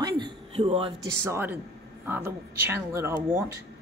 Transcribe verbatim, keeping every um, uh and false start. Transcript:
Who I've decided are the channel that I want.